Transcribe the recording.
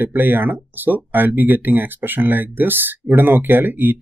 Multiply ആണ്. So I will be getting expression like this. ഇവിടെ നോക്കിയാൽ E.